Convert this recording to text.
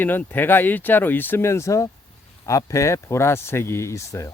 대가 일자로 있으면서 앞에 보라색이 있어요.